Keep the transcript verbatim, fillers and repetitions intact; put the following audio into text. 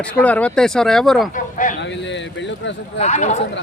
ಅರವತ್ತೈದು ಸಾವಿರ. ಯಾವೂರು? ನಾವಿಲ್ಲಿ ಬೆಳ್ಳು ಕ್ರಾಸ್ ಹತ್ರ ಚೋಳಸಂದ್ರ.